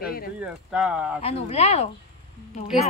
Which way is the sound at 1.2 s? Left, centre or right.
Left.